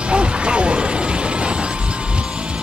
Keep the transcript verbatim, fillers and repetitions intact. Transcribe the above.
Power!